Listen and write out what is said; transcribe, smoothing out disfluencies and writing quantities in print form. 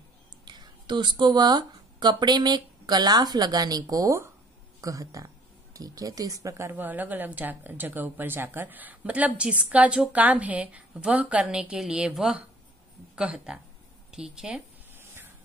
तो उसको वह कपड़े में कलाफ लगाने को कहता। ठीक है, तो इस प्रकार वह अलग अलग जगहों पर जाकर, मतलब जिसका जो काम है वह करने के लिए वह कहता। ठीक है।